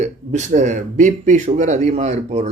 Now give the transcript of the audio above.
BP sugar அதிகமாக இருப்பவர்கள்.